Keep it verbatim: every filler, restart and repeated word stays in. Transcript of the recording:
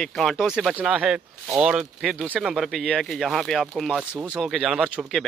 कांटों से बचना है। और फिर दूसरे नंबर पे यह है कि यहाँ पे आपको महसूस हो कि जानवर छुप के।